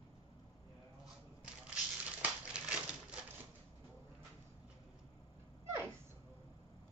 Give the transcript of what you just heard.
Yeah, I also Costco. I think it was like 4 rounds of 6 rounds of Nice.